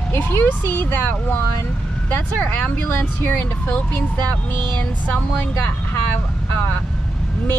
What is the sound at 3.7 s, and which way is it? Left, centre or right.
Speech, left.